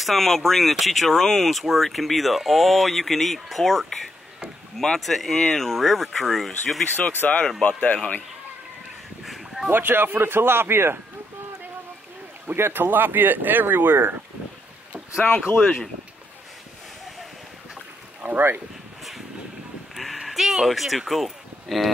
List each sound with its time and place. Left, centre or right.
0.0 s speech: centre
7.0 s speech: left
7.6 s speech: left
9.2 s a sound: centre
9.7 s speech: right
12.5 s speech: right
12.8 s speech: right
15.4 s speech: centre
18.2 s speech: right
20.2 s speech: centre